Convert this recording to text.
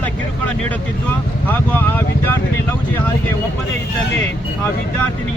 ಕಿರುಕುಳ ನೀಡುತ್ತಿದ್ದು ಹಾಗೂ ಆ ವಿದ್ಯಾರ್ಥಿನಿ ಲವ್ ಜಿಹಾದ್ಗೆ ಒಪ್ಪದೇ ಇದ್ದಲ್ಲಿ ಆ ವಿದ್ಯಾರ್ಥಿನಿ.